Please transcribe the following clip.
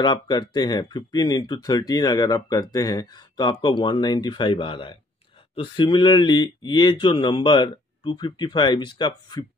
आप करते हैं, 15 इंटू 13 अगर आप करते हैं तो आपका 195 आ रहा है। तो सिमिलरली ये जो नंबर 255 इसका